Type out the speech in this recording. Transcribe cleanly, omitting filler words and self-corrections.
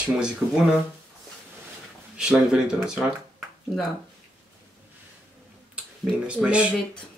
Și muzică bună. Și la nivel internațional. Da. Bine, smash. Love it.